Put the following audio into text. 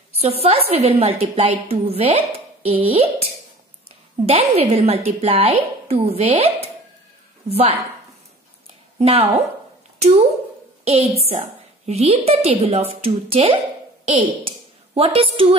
So first we will multiply 2 with 8. Then we will multiply 2 with 1. Now 2 eights. Read the table of 2 till 8. What is 2